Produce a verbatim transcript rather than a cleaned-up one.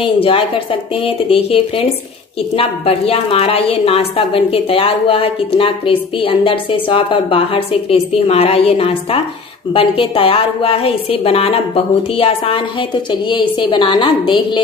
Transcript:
Enjoy कर सकते हैं। तो देखिए फ्रेंड्स, कितना बढ़िया हमारा ये नाश्ता बनके तैयार हुआ है। कितना क्रिस्पी, अंदर से सॉफ्ट और बाहर से क्रिस्पी हमारा ये नाश्ता बनके तैयार हुआ है। इसे बनाना बहुत ही आसान है। तो चलिए इसे बनाना देख ले।